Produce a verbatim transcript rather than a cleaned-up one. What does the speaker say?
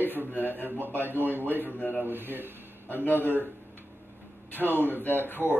From that, and by going away from that, I would hit another tone of that chord.